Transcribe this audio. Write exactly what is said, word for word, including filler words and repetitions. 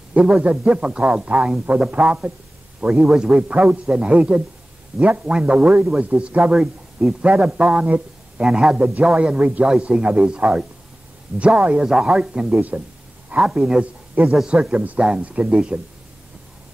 It was a difficult time for the prophet, for he was reproached and hated. Yet when the word was discovered, he fed upon it and had the joy and rejoicing of his heart. Joy is a heart condition. Happiness is a circumstance condition.